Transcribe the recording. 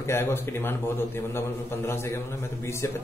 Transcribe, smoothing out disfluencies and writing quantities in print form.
क्या आएगा उसकी डिमांड बहुत होती है, मतलब 15 से मतलब मैं तो 20 से।